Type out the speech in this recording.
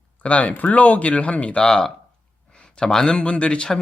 그 다음에 불러오기를 합니다. 자, 많은 분들이